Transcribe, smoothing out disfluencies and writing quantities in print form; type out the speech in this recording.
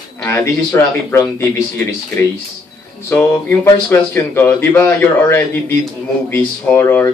This is Rocky from TV series Grace. So, yung first question ko, di ba you already did movies, horror,